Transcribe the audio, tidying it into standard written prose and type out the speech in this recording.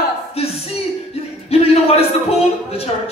The Z. You know what is the pool? The church.